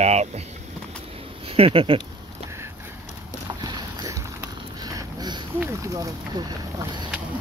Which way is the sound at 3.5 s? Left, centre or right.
Centre.